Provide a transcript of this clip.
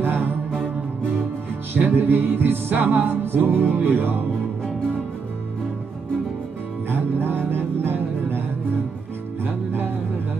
Kände vi tillsammans, hon och jag. La la la la la la la la la.